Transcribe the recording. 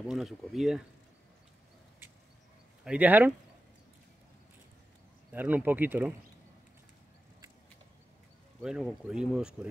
Mona su comida. Ahí dejaron. Dejaron un poquito, ¿no? Bueno, concluimos con